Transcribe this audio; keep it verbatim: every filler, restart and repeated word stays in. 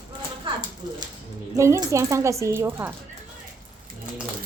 ได้ยินเสียงสังกะสีอยู่ค่ะ มันมีลม